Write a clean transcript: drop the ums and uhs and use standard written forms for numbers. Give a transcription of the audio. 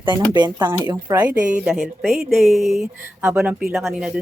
Tayo ng benta ngayong Friday dahil payday. Haba ng pila kanina dun.